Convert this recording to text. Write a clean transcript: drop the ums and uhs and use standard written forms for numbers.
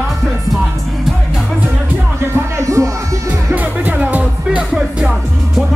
Text man. Hey, I say you can't get a next one. You make me girl ask me a question. But